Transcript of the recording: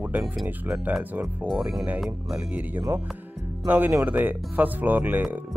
Wooden ഫിനിഷുള്ള ടൈൽസുകൾ ഫ്ലോറിങ്ങിനായും നൽകിയിരിക്കുന്നു. നമുക്കിനി ഇവിടുത്തെ ഫസ്റ്റ് ഫ്ലോറിലെ